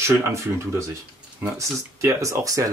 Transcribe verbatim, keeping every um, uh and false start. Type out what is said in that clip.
Schön anfühlen tut er sich. Na, es ist, der ist auch sehr